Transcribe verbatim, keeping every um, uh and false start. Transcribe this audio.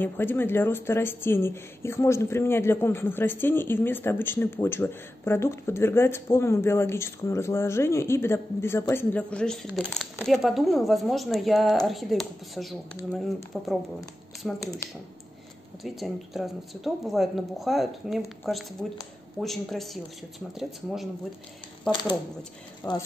Необходимые для роста растений. Их можно применять для комнатных растений и вместо обычной почвы. Продукт подвергается полному биологическому разложению и безопасен для окружающей среды. Вот я подумаю, возможно, я орхидейку посажу. Попробую, посмотрю еще. Вот видите, они тут разных цветов бывают, набухают. Мне кажется, будет очень красиво все это смотреться, можно будет попробовать.